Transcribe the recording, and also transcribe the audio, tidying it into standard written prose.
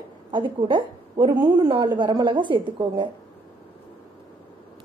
அது கூட ஒரு 3-4 வரமிளகா சேர்த்துக்கோங்க.